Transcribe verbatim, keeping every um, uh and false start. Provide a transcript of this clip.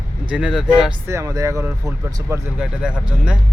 ঝিনাইদহ থেকে আসছে আমাদের এগারোর ফুল পেট সুপার জেল গাড়িটা দেখার জন্য।